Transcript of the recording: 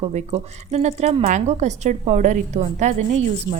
ಮಾಡ್ಕೋಬೇಕು. ನನ್ನ ಹತ್ರ mango custard powder ಇತ್ತು ಅಂತ ಅದನ್ನೇ ಯೂಸ್.